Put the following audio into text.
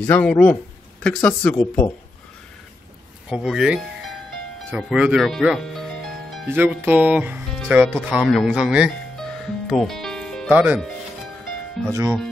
이상으로 텍사스 고퍼 거북이 제가 보여드렸고요. 이제부터 제가 또 다음 영상에 또 다른 아주